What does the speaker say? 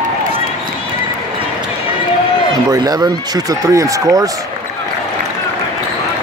Number 11 shoots a three and scores.